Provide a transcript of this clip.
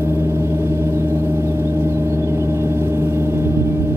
(no speech)